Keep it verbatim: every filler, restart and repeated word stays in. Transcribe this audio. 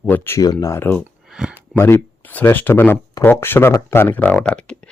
వచ్చి ఉన్నారు. మరి శ్రేష్టమైన ప్రోక్షణ రక్తానికి రావడానికి.